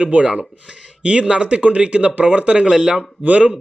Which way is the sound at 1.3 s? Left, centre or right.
Right.